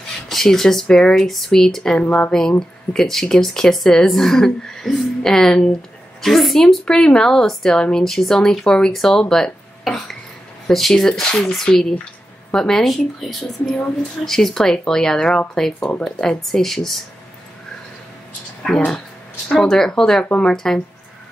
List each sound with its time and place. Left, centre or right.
0.3 s speech: centre
1.1 s speech: centre
18.7 s speech: centre
20.5 s speech: centre